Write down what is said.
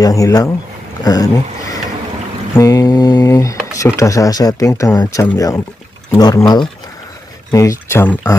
Yang hilang. Nah, ini sudah saya setting dengan jam yang normal. Ini jam.